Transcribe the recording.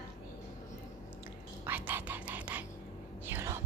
โอ๊ยตายตายตายตาย หิวโร